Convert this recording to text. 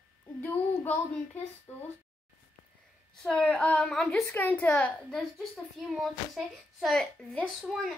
Dual golden pistols. So I'm just going to, there's just a few more to say. So this one